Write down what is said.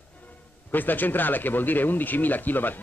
Questa centrale, che vuol dire 11.000 kW.